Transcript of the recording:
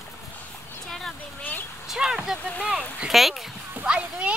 Čo robíme? Čo robíme? Cake? What are you doing?